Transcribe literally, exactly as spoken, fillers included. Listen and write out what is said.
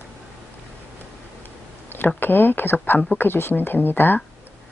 이렇게 계속 반복해 주시면 됩니다.